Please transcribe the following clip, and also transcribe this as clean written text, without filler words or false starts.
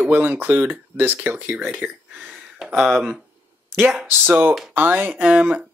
It will include this Kilkey right here. Yeah, so I am